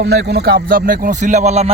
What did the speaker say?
নাই, কোনো কাপজাপ নাই, কোনো চিল্লাপাল্লা নাই।